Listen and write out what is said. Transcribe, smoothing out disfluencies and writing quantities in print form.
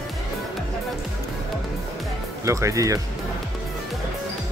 Леха, иди ешь.